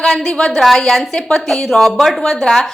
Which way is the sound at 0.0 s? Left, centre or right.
Centre.